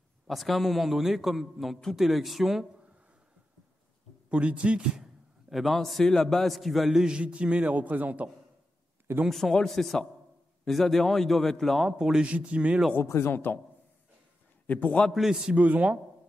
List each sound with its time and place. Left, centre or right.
0.3 s a man's voice: centre
4.3 s a man's voice: right
5.5 s a man's voice: centre
7.0 s a man's voice: centre
9.3 s a man's voice: centre
12.0 s a man's voice: centre
12.9 s speech: left
14.7 s a man's voice: left
15.1 s a man's voice: centre
15.5 s a man's voice: right